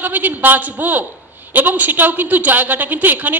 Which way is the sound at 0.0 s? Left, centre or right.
Right.